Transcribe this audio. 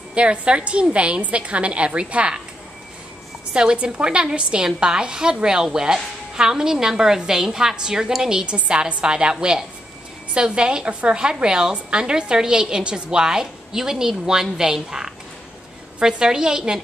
There are 13 vanes that come in every pack. So it's important to understand by headrail width how many number of vane packs you're going to need to satisfy that width. So for headrails under 38 inches wide, you would need one vane pack. For 38 and an